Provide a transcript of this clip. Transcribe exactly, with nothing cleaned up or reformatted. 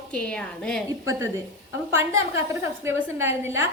K ആണ് ഇപ്പത്തത്. അപ്പൊ പണ്ട് നമുക്ക് അത്ര സബ്സ്ക്രൈബേഴ്സ് ഉണ്ടായിരുന്നില്ല.